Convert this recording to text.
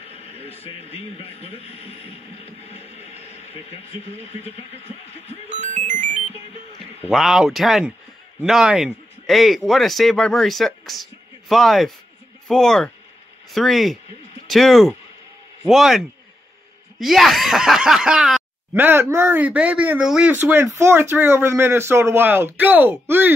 There's Sandin back with it. Picked up Zuccarello, feeds it back across. Kaprizov, save by Murray. Wow, 10, 9, 8. What a save by Murray. 6, 5, 4, 3, 2, 1. Yeah! Matt Murray, baby, and the Leafs win 4-3 over the Minnesota Wild. Go, Leafs!